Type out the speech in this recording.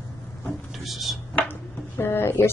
Deuces. Your